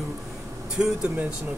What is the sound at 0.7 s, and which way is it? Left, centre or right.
Speech, centre.